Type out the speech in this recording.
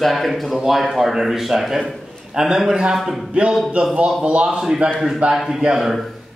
Second to the y part every second, and then we'd have to build the velocity vectors back together.